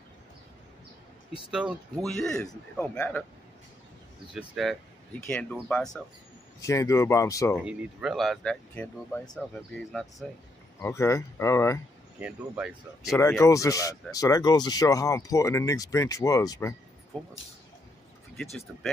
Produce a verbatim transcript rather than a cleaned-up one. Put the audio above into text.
He's still who he is. It don't matter. It's just that he can't do it by himself. He can't do it by himself. And he needs to realize that you can't do it by yourself. N B A is not the same. Okay, all right. You can't do it by yourself. K D has to So that goes to sh- realize that. so that goes to show how important the Knicks bench was, man. Of course. Forget just the bench.